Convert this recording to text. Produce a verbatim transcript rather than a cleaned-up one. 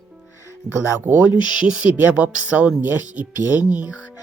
Глаголюще себе во псалмех и пениих.